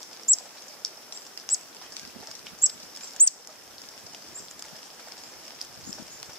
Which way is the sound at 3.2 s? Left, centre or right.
Left.